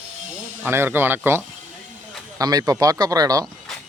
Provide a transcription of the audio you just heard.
அனைவருக்கும் வணக்கம். நம்ம இப்போ பார்க்க போகிற இடம்